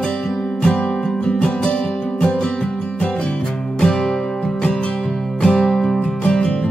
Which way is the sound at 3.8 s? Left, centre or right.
Centre.